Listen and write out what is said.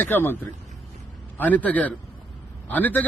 శాఖ మంత్రి అనిత గారు.